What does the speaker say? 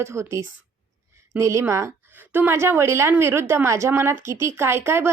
होतीस. निलिमा, तू माझ्या वडिलांविरुद्ध माझ्या मनात किती काय काय.